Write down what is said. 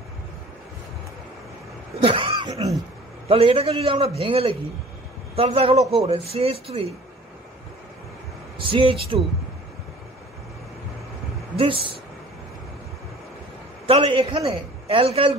তাহলে এটাকে যদি আমরা ভেঙে লিখি, তাহলে দেখো লক্ষ্য করে CH3 CH2 this. তাহলে এখানে অ্যালকাইল।